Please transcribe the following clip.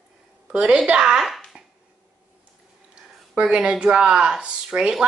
Put a dot. We're going to draw a straight